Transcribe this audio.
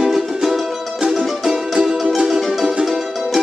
(no speech)